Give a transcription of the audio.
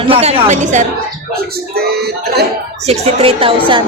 Magkano pa di, sir? 63,000.